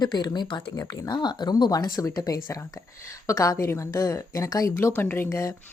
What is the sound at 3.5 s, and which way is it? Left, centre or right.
Speech, left.